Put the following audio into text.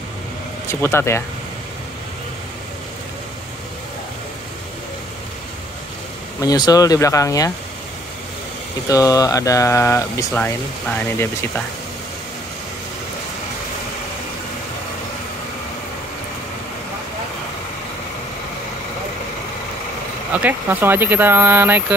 Ciputat ya. Menyusul di belakangnya itu ada bis lain. Nah, ini dia bis kita. Oke, langsung aja kita naik ke